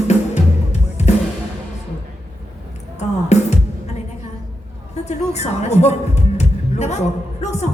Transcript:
ก็อะไรนะคะน่าจะลูกสองแล้วใช่ไหม แต่ว่า ลูกสอง ลูกสอง